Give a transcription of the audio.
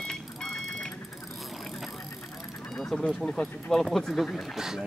Zase budeme spolu facit malo do piči.